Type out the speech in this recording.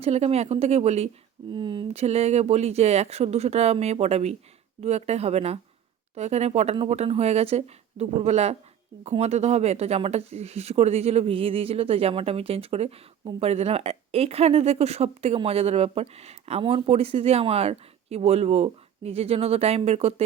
ছেলেকে আমি এখন থেকেই বলি, ছেলেকে বলি যে 100-200টা মেয়ে পটাবি, দু একটাই হবে না। তো এখানে পটানো পটানো হয়ে গেছে। দুপুরবেলা ঘুমাতে তো হবে, তো জামাটা হিসু করে দিয়েছিলো, ভিজিয়ে দিয়েছিলো, তো জামাটা আমি চেঞ্জ করে ঘুম পাড়িয়ে দিলাম। আর এখানে দেখো সব থেকে মজাদার ব্যাপার, এমন পরিস্থিতি আমার কি বলবো, নিজের জন্য তো টাইম বের করতে।